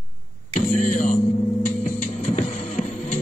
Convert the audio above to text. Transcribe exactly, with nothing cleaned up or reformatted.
Yeah.